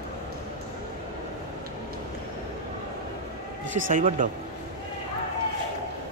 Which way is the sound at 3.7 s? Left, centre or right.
Right.